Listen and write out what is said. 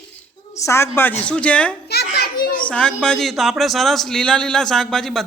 શાકભાજી. શું છે? શાકભાજી. તો આપણે સરસ લીલા લીલા શાકભાજી.